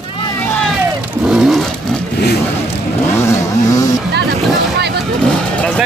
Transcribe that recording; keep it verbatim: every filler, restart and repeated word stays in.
Da, dar până nu ai bătut. Dar îți dai.